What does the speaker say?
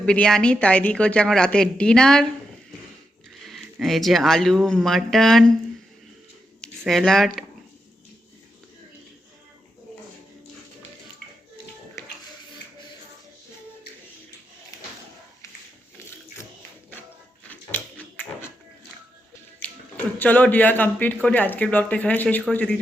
বিরিয়ানি তাই দিয়ে করছে এখন রাতের ডিনার। এই যে আলু, মাটন, স্যালাড। তো চলো ডিনার কমপ্লিট করে আজকের ব্লগটা এখানে শেষ করি। যদি